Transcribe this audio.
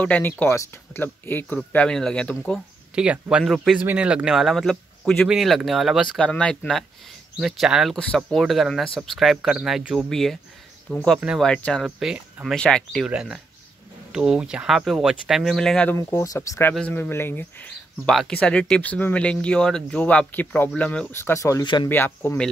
Any cost, मतलब 1 रुपया भी नहीं लगेगा तुमको, ठीक है, 1 रुपीज़ भी नहीं लगने वाला, मतलब कुछ भी नहीं लगने वाला। बस करना इतना है, अपने चैनल को सपोर्ट करना है, सब्सक्राइब करना है, जो भी है तुमको अपने वाइट चैनल पे हमेशा एक्टिव रहना है। तो यहाँ पे वॉच टाइम भी मिलेगा तुमको, सब्सक्राइबर्स भी मिलेंगे, बाकी सारी टिप्स भी मिलेंगी और जो आपकी प्रॉब्लम है उसका सॉल्यूशन भी आपको मिलेगा।